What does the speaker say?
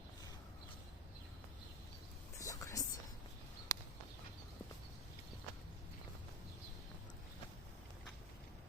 Дуже красиво.